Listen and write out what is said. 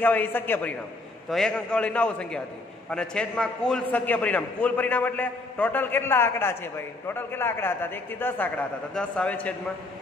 હોય એ શક્ય પરિણામ. તો એક અંકવાળી 9 સંખ્યા હતી અને છેદમાં કુલ શક્ય પરિણામ. કુલ પરિણામ એટલે ટોટલ કેટલા આંકડા છે ભાઈ? ટોટલ કેટલા આંકડા હતા? 1થી 10 આંકડા હતા, તો 10 આવે છેદમાં.